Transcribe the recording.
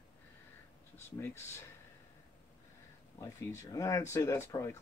Just makes life easier. And I'd say that's probably